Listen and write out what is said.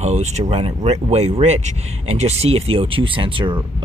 Hose to run it way rich and just see if the O2 sensor